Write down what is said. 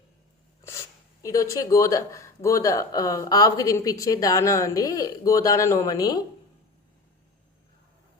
ఇది వచ్చి ఆవుకి తినిపించే దానా అండి, గోదాన నోమని.